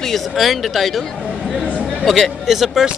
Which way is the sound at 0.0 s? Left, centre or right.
Centre.